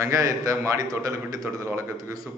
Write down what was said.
வெங்காயத்தை மாடி தோட்டம் இல்லை வீட்டு தோட்டத்தில் வளர்க்கறதுக்கு.